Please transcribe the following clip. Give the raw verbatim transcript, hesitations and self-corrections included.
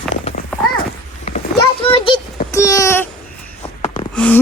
Oh, yes,.